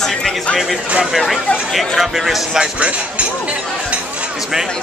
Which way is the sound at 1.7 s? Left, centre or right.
Centre.